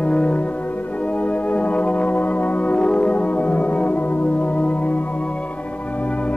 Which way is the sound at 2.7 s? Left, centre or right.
Left.